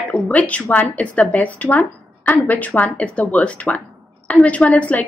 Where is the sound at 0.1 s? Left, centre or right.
Left.